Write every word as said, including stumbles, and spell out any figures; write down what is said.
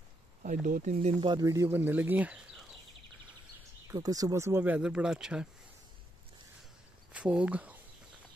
आज दो तीन दिन बाद वीडियो बनने लगी है क्योंकि सुबह सुबह वेदर बड़ा अच्छा है, फोग।